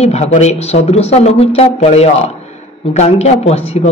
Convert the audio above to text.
ଭାଗରେ ସଦୃଶ ଲଘୁଚାପ ବଳୟ। ଗାଙ୍ଗିଆ ପଶ୍ଚିମ।